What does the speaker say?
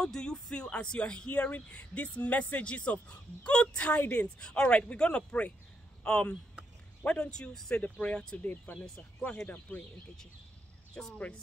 Do you feel as you are hearing these messages of good tidings? All right, we're gonna pray. Why don't you say the prayer today, Vanessa? Go ahead and pray, Nkechi. Just pray.